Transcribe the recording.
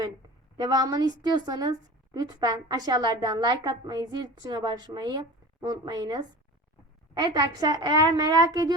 Devamını istiyorsanız lütfen aşağılardan like atmayı, zil tuşuna basmayı unutmayınız. Evet arkadaşlar, eğer merak ediyorsanız.